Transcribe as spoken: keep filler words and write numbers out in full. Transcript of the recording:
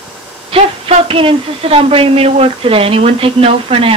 Jeff fucking insisted on bringing me to work today, and he wouldn't take no for an answer.